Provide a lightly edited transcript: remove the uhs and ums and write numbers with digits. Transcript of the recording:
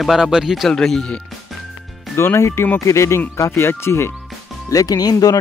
बराबर ही चल रही है। दोनों ही टीमों की रेडिंग काफ़ी अच्छी है, लेकिन इन दोनों।